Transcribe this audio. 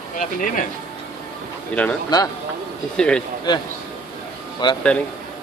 What happened here, man? You don't know? No. You serious? Yeah. What happened? Standing.